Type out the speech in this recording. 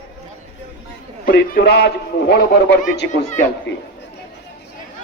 पृथ्वीराज मोहोळ बरोबर त्याची कुस्ती आलती.